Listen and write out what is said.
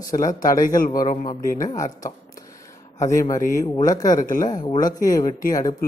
சில தடைகள் வரும் அப்படின்னு அர்த்தம். அதே மாதிரி உலக்கை இருக்குல்ல, உலக்கையை வெட்டி அடுப்பில்.